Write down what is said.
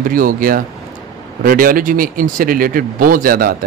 हो गया, रेडियोलॉजी में इनसे रिलेटेड बहुत ज़्यादा आता है।